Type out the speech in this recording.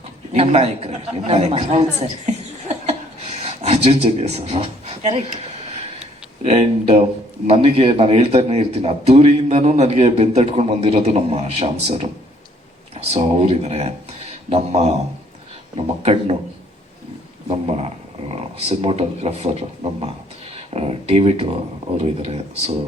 ನಿಮ್ಮ ನಾಯಕರೇ, ನಿಮ್ಮ ನಾಯಕರೇ. ಹೌದು sir. Arjun Janya sir. Correct. And ನನಗೆ, ನಾನು ಹೇಳ್ತಾನೆ ಇರ್ತೀನಿ, ಅದ್ದೂರಿಯಿಂದನೂ ನನಗೆ ಬೆಂತಟ್ಕೊಂಡು ಬಂದಿರೋದು ನಮ್ಮ ಶ್ಯಾಮ್ ಸರ್. ಸೊ ಅವರಿದ್ದಾರೆ. ನಮ್ಮ ಕಣ್ಣು, ನಮ್ಮ ಸಿನಿಮಾಟೋಗ್ರಫರ್ ನಮ್ಮ ಡೇವಿಡ್ ಅವರು ಇದ್ದಾರೆ. ಸೊ.